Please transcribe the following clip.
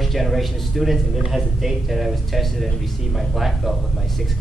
Generation of students, and then has a date that I was tested and received my black belt with my six.